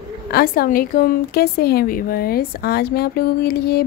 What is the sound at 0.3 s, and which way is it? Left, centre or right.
A woman's voice, left.